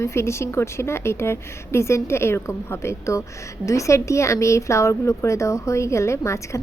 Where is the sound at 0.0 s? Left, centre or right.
Left.